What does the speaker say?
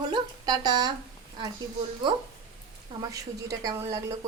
হলো, টাটা। আর কি বলবো, আমার সুজিটা কেমন লাগলো?